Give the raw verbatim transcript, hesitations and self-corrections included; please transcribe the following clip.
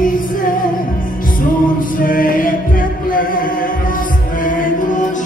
Sunce je teple rasteglo.